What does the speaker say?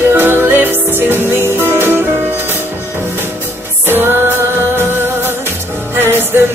Your lips to me, soft as the